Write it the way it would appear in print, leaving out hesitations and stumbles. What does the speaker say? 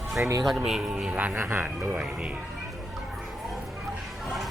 ในนี้ก็จะมีร้านอาหารด้วยนี่